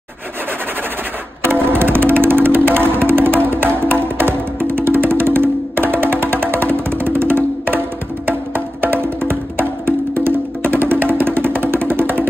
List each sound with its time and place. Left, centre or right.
1.4 s music: right